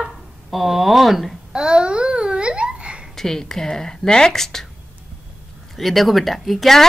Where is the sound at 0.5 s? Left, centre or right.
Centre.